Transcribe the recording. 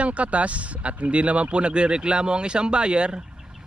Katas at hindi naman po nagrereklamo ang isang buyer.